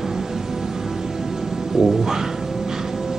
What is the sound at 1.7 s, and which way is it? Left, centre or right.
Music, centre.